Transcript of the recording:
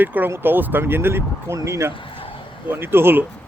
করার মতো অবস্থা। আমি জেনারেলি ফোন নিই না, তো নিতে হলো।